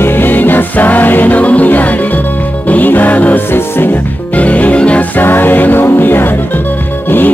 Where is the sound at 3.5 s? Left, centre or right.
Left.